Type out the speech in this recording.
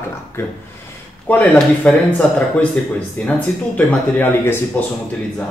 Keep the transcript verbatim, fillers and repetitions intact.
Clac. Qual è la differenza tra questi e questi? Innanzitutto i materiali che si possono utilizzare.